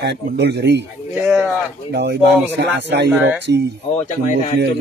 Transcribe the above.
ខេត្តមណ្ឌលគិរី ដោយបានមកស្នាក់អាស្រ័យរកស៊ីជាមួយគ្នា។